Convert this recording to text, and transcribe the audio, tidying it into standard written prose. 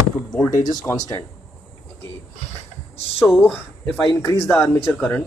voltage is constant. Okay, so if I increase the armature current,